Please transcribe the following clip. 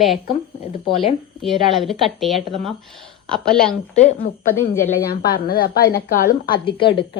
ബാക്കും ഇതുപോലെ ഈ ഒരു അളവിൽ കട്ട് ചെയ്യാട്ടോ നമ്മ. അപ്പോൾ ലെങ്ത്ത് 30 ഇഞ്ചല്ലേ ഞാൻ പറഞ്ഞത്. അപ്പോൾ അതിനേക്കാളും അധികം എടുക്കണം.